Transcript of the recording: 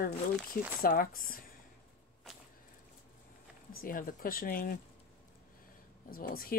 Really cute socks. So you have the cushioning as well as here.